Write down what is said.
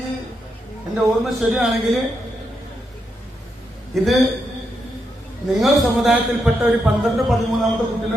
എന്റെ ഓർമ്മ ശരിയാണെങ്കിൽ ഇത് നിങ്ങൾ സമുദായത്തിൽപ്പെട്ട ഒരു 12-13-ാമത്തെ കുട്ടിയുടെ.